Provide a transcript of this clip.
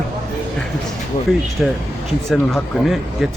İşte kimsenin hakkını.